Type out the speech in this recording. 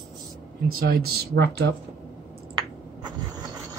Inside's roughed up.